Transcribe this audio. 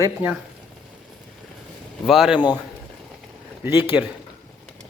Липня варимо лікер.